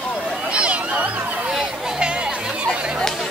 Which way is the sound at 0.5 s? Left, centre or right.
Right.